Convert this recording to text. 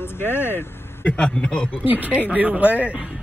Good. I know. You can't do what?